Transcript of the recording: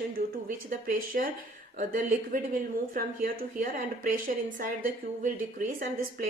Due to which the pressure, the liquid will move from here to here and pressure inside the cube will decrease, and this